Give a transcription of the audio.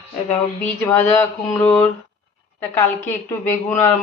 এই দেখো বীজ ভাজা কুমড়োর, তা কালকে একটু বেগুন আর।